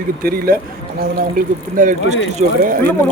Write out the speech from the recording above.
எனக்கு தெரியல. ஆனால் அதை நான் உங்களுக்கு பின்னால் ட்விஸ்ட் சொல்கிறேன். என்ன.